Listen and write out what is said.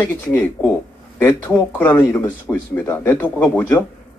층에 있고 네트워크라는 이름을 쓰고 있습니다. 네트워크가 뭐죠?